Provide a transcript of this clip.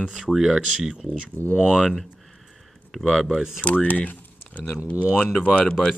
3x equals 1, divide by 3, and then 1 divided by